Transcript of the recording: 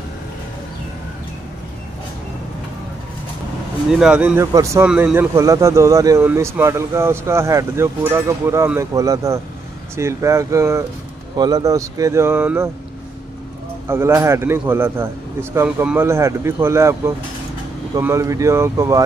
जी नाज़रीन, जो परसों हमने इंजन खोला था 2019 मॉडल का, उसका हेड जो पूरा का पूरा हमने खोला था, सील पैक खोला था, उसके जो ना अगला हेड नहीं खोला था। इसका मुकम्मल हेड भी खोला है, आपको मुकम्मल वीडियो को।